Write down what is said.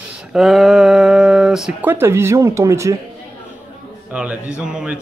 C'est quoi ta vision de ton métier? Alors la vision de mon métier.